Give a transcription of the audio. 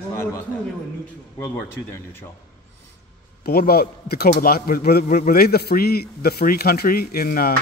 World War II, they were neutral. World War II, they're neutral. But what about the COVID lock? Were they the free country in?